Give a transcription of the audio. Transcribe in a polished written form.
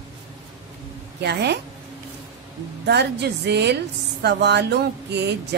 क्या है? दर्ज ज़ैल सवालों के।